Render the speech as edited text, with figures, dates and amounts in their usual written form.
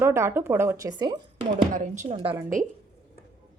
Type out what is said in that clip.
Dot పొడవు వచ్చేసి 3.5 ఇంచులు ఉండాలండి.